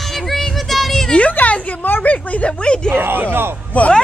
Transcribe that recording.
Not agreeing with that either. You guys get more wrinkly than we do. Oh, no. What?